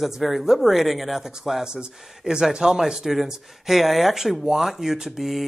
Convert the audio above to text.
That's very liberating in ethics classes is I tell my students, hey, I actually want you to be